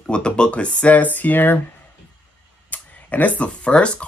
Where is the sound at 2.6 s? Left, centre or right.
Left.